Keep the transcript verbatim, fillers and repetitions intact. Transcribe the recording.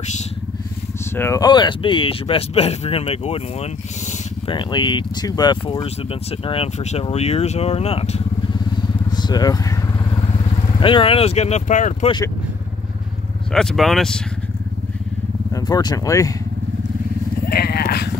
So O S B is your best bet if you're gonna make a wooden one. Apparently two by fours that have been sitting around for several years are not. So, and the Rhino's got enough power to push it. So that's a bonus. Unfortunately, yeah.